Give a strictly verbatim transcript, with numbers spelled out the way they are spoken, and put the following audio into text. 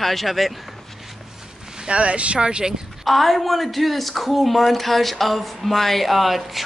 Montage of it. Now that's charging. I want to do this cool montage of my uh,